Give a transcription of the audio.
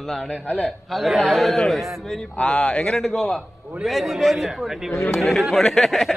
അല്ലേ? എങ്ങനെയുണ്ട് ഗോവ? പൊളി.